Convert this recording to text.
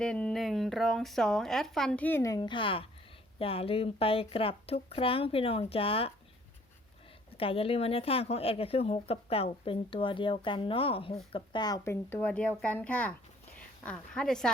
เด่น1รอง2แอดฟันที่1ค่ะ อย่าลืมไปกลับทุกครั้งพี่น้องจ้า ก็อย่าลืมว่าแนวทางของแอดก็คือ6กับ9เป็นตัวเดียวกันเนาะ6กับ9เป็นตัวเดียวกันค่ะ ห้าได้